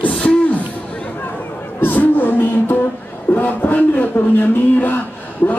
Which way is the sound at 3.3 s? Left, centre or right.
Left.